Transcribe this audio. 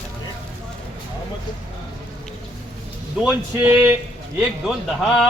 200, 1, 2, 10.